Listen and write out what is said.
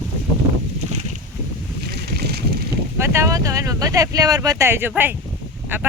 બતાવો તો એનો બધા ફ્લેવર બતાવજો ભાઈ. આ.